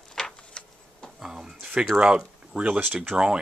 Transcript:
figure out realistic drawing.